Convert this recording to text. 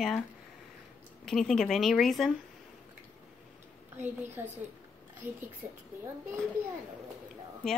Yeah. Can you think of any reason? Maybe because he thinks it's weird, maybe? I don't really know. Yeah.